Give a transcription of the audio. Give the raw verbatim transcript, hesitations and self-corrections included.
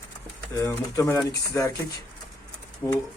E, muhtemelen ikisi de erkek. Bu.